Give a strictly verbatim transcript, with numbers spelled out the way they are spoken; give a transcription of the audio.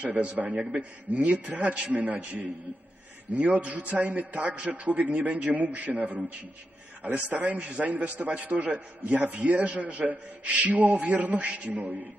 Wezwanie, jakby nie traćmy nadziei, nie odrzucajmy tak, że człowiek nie będzie mógł się nawrócić, ale starajmy się zainwestować w to, że ja wierzę, że siłą wierności mojej,